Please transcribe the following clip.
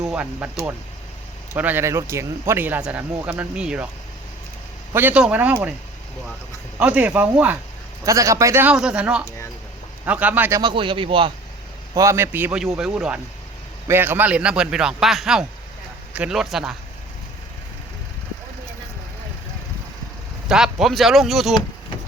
อันบันต้น เพิ่นว่าจะได้รถเก๋งพอดีล่ะสนามหมู่กำนั้นมีอยู่ดอก พอจะโต้งไปนำเฮาบ่นี่ บัวครับ เอาติฝาหัวก็จะกลับไปแต่เฮาซะซั่นเนาะ งานครับ เอากลับมาจังมาคุยกับพี่บัวเพราะว่าแม่ปีบ่อยู่ไปอุดร แวะเข้ามาเล่นน้ำเพิ่นพี่น้องไป่ะเฮา ขึ้นรถซะนะ ครับผมสิเอาลง YouTube